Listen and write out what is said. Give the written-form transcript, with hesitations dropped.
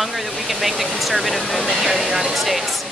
That we can make the conservative movement here in the United States.